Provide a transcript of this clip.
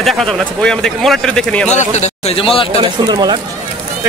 দেখা যাবে না। আচ্ছা, ওই আমরা মলাটটা দেখে নিই আমরা। মলাটটা দেখো, এই যে মলাটটা অনেক সুন্দর মলাট।